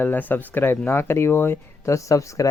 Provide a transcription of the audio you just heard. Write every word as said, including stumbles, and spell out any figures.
Subscribe ના કરી હોય તો સબસ્ક્રાઈબ.